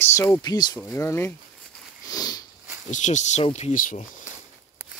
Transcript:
So peaceful, you know what I mean? It's just so peaceful.